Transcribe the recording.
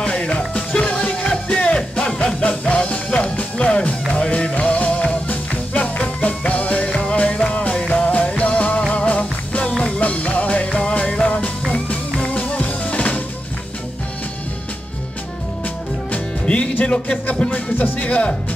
La. Sulle mani, grazie! La la la la la la la la. La la la la la la la la. La la la la la la. Dirige l'orchestra per noi questa sera.